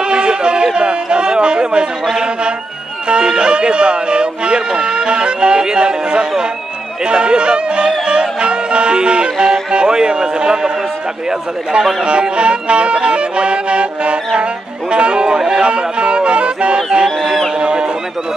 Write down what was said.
Auspicio de la orquesta La Nueva Crema de San Joaquín y la orquesta de Don Guillermo, que viene amenazando esta fiesta. Y hoy reservando pues la crianza de la paja aquí en nuestra comunidad campesina de Huaña. Un saludo de acá para todos los hijos residentes en Lima que en estos momentos nos